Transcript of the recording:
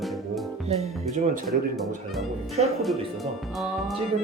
되고 네. 요즘은 자료들이 너무 잘 나오고 QR코드도 있어서 아. 찍으면.